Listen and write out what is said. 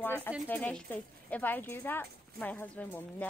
Want a finished face. If I do that, my husband will never.